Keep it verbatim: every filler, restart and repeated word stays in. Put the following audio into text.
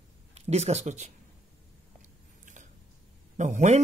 Discuss করছি। When.